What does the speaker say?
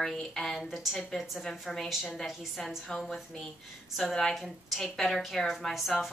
And the tidbits of information that he sends home with me so that I can take better care of myself.